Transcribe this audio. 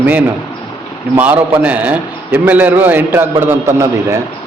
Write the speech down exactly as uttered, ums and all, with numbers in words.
Main ನಿಮ್ಮ ಆರೋಪನೇ M L ಎರು entry ಆಗ್ಬಾರ್ದು ಅಂತ ಅನ್ನೋದಿದೆ.